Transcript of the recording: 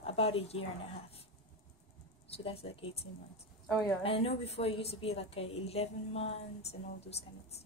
About a year and a half. So that's like 18 months. Oh yeah. And I know before it used to be like a 11 months and all those kind of.